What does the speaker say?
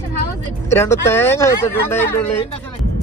രണ്ട് തേങ്ങ വെച്ചിട്ടുണ്ട് അതിന്റെ ഉള്ളിൽ.